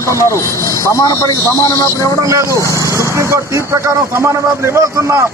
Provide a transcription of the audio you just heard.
అంటున్నారు. సమాన పనికి సమాన వేతనం ఇవ్వడం లేదు. సుప్రీంకోర్టు తీర్పు ప్రకారం సమాన వేతనం ఇవ్వాల్సిన.